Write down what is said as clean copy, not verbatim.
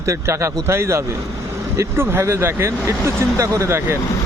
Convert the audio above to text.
টাকা কোথায় যাবে? একটু ভেবে দেখেন, একটু চিন্তা করে দেখেন।